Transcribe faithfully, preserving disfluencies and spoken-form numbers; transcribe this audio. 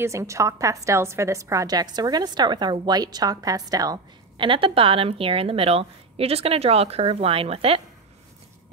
Using chalk pastels for this project, so we're gonna start with our white chalk pastel, and at the bottom here in the middle, you're just gonna draw a curved line with it.